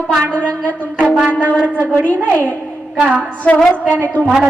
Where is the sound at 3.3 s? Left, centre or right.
Left.